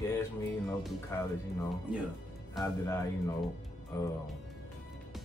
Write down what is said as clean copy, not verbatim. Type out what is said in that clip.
Asked me, you know, through college, you know, Yeah. how did I, you know,